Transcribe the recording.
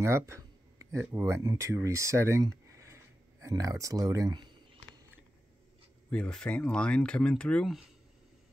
Up, it went into resetting, and now it's loading. We have a faint line coming through.